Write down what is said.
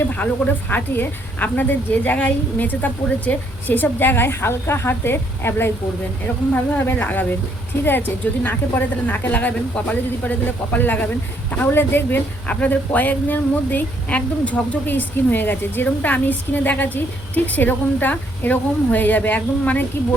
ভালো করে ফাটিয়ে আপনাদের যে জায়গায় মেচেদা পড়েছে সেসব জায়গায় হালকা হাতে অ্যাপ্লাই করবেন, এরকমভাবে লাগাবেন, ঠিক আছে। যদি নাকে পড়ে তাহলে নাকে লাগাবেন, কপালে যদি পড়ে তাহলে কপালে লাগাবেন। তাহলে দেখবেন আপনাদের কয়েকদিনের মধ্যেই একদম ঝকঝকে স্কিন হয়ে গেছে। যেরকমটা আমি স্কিনে দেখাচ্ছি ঠিক সেরকমটা এরকম হয়ে যাবে একদম, মানে কি।